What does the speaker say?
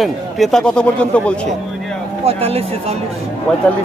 ক্রেতা কত পর্যন্ত বলছে? 45 46। 45।